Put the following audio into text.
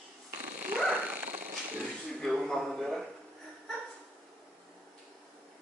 Did you go with Mama and Dada?